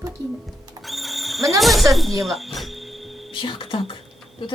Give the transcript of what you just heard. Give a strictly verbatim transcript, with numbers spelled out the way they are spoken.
Спокійно. Мене миша з'їла. Як так?